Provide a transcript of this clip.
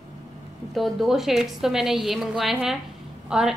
तो दो शेड्स तो मैंने ये मंगवाए हैं और।